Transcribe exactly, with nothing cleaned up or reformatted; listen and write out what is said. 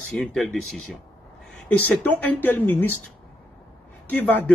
Signé une telle décision? Et c'est donc un tel ministre qui va